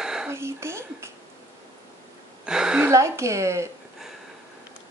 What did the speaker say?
What do you think? You like it?